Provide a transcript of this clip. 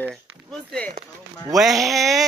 What's that? What?